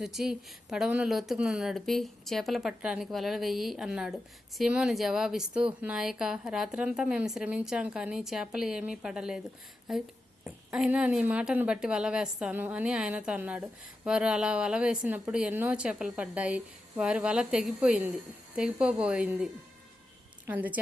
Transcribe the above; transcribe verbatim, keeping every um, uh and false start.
చూచి, పడవను లోతుకు నడిపి చేపలు పట్టడానికి వలలు వెయ్యి అన్నాడు. సీమోను జవాబిస్తూ, నాయకా, రాత్రంతా మేము శ్రమించాం కానీ చేపలు ఏమీ పడలేదు. అయినా నీ మాటను బట్టి వల వేస్తాను అని ఆయనతో అన్నాడు. వారు అలా వల వేసినప్పుడు ఎన్నో చేపలు పడ్డాయి. వారి వల తెగిపోయింది తెగిపోబోయింది. అందుచేత.